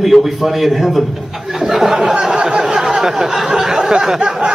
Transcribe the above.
You'll be funny in heaven.